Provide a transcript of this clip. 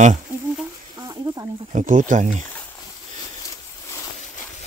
이건가? 아, 이것도 아닌 것 같아. 그것도 아니.